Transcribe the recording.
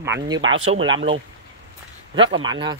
Mạnh như bão số 15 luôn, rất là mạnh ha.